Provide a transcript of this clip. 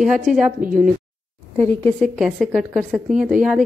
हर चीज़ आप यूनिक तरीके से कैसे कट कर सकती हैं। तो यहाँ।